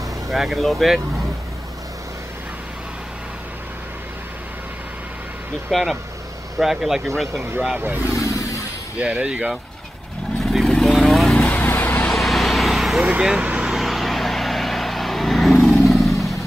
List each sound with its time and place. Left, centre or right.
0.3 s speech: centre
5.7 s speech: centre
7.3 s speech: right
8.2 s a sound: left
8.9 s speech: right
10.4 s vehicle: centre
11.3 s vehicle: left
12.1 s vehicle: centre
13.2 s vehicle: centre
13.7 s vehicle: centre